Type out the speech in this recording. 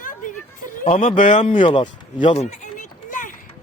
Ama beğenmiyorlar. Yalın. Emekliler.